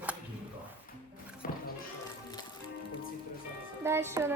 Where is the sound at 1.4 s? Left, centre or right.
Left.